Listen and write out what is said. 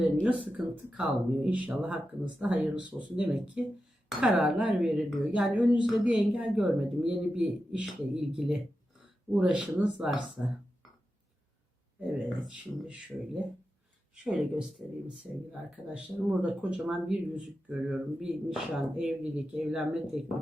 Sıkıntı kalmıyor. İnşallah hakkınızda hayırlısı olsun. Demek ki kararlar veriliyor. Yani önünüzde bir engel görmedim. Yeni bir işle ilgili uğraşınız varsa. Evet, şimdi şöyle göstereyim sevgili arkadaşlarım. Burada kocaman bir yüzük görüyorum. Bir nişan, evlilik, evlenme teklifi.